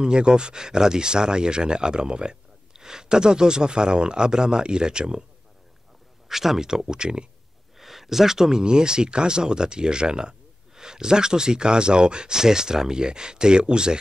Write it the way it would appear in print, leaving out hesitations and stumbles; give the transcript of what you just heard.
Njegov radi Saraje žene Abramove. Tada dozva faraon Abrama i reče mu: Šta mi to učini? Zašto mi nijesi kazao da ti je žena? Zašto si kazao, sestra mi je, te je uzeh?